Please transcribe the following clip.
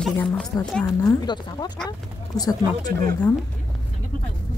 Degan mahsulotlarni ko'rsatmoqchi bo'ldim.